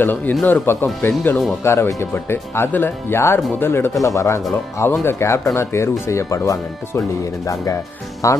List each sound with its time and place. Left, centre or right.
0.0 s speech: left
4.0 s speech: left